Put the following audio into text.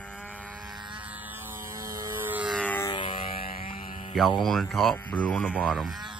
Yellow on the top, blue on the bottom.